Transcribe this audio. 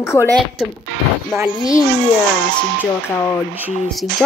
Colette maligna si gioca oggi. Si gioca.